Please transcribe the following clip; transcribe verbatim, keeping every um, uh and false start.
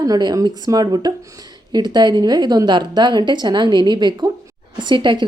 ನೋಡಿ, ಮಿಕ್ಸ್ ಮಾಡಿಬಿಟ್ಟು ಇಡ್ತಾಯಿದ್ದೀನಿ. ಇದೊಂದು ಅರ್ಧ ಗಂಟೆ ಚೆನ್ನಾಗಿ ನೆನಿಬೇಕು. ಹಸಿಟ್ಟು ಹಾಕಿ.